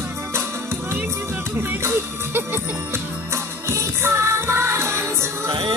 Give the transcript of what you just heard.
Ik ga naar hem toe.